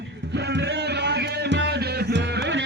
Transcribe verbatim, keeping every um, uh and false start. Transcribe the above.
चंद्रभागेमध्ये सोडून.